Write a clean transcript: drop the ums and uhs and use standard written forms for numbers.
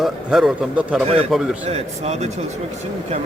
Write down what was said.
Her ortamda tarama yapabilirsin. Evet, sahada çalışmak için mükemmel.